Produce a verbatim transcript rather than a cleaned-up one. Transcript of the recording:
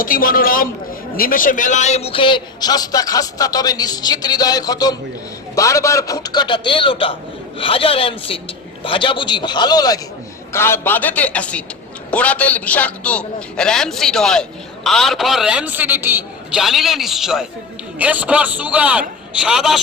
অতি মনোরম, নিমেষে মেলায় মুখে সস্তা খাস্তা, তবে নিশ্চিত হৃদয়ে খতম। বারবার ফুটকাটা তেল ওটা হাজার অ্যানসিড, ভাজাভুজি ভালো লাগে বাদেতে অ্যাসিড, পোড়া তেল বিষাক্ত র্যানসিড হয়। আর ফর র্যানসিডিটি জানিলে নিশ্চয়। S for sugar সাদা।